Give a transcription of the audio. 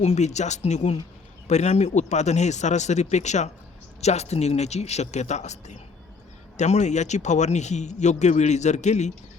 उंबी जास्त निघून परिणामी उत्पादन हे सरासरीपेक्षा जास्त निघण्याची शक्यता असते. त्यामुळे याची फवारणी ही योग्य वेळी जर केली.